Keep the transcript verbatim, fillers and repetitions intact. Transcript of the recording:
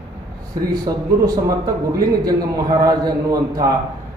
ಶ್ರೀ ಸದ್ಗುರು ಸಮರ್ಥ ಗುರುಲಿಂಗ ಜಂಗಮ ಮಹಾರಾಜ ಅನ್ನುವಂಥ.